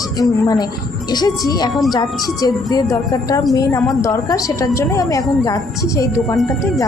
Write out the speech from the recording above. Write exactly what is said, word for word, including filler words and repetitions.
মানে এসেছি, এখন যাচ্ছি যে যে দরকারটা মেন আমার দরকার সেটার জন্যই আমি এখন যাচ্ছি সেই দোকানটাতে।